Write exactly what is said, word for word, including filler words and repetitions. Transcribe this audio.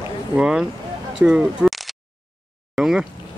One, two, three. Longer.